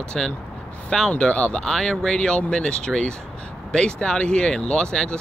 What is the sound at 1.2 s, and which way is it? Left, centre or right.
Speech, left.